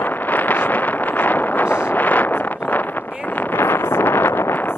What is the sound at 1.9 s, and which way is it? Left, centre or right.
Wind noise, left.